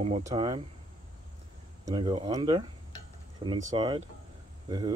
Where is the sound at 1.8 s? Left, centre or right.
Centre.